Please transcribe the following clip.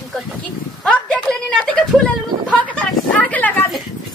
कथी की अब देख लेनी नाती के छू लेलु तो धो के तारा आगे लगा दे।